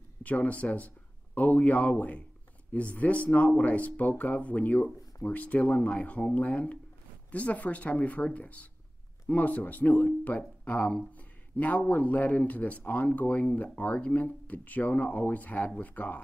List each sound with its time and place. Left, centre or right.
0.2 s speech: left
10.6 s a sound: left
11.1 s speech: left